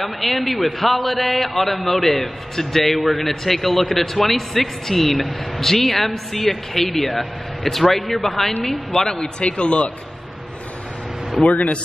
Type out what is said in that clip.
I'm Andy with Holiday Automotive. Today we're gonna take a look at a 2016 GMC Acadia. It's right here behind me. Why don't we take a look? We're gonna